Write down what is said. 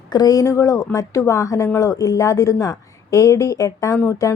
ക്രെയിനുകളോ മറ്റു വാഹനങ്ങളോ ഇല്ലാതിരുന്ന AD 8-ാം നൂറ്റാണ്ട്.